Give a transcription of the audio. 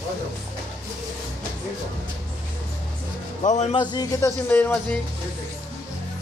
Vamos, el Masi, ¿qué está haciendo ahí el Masi?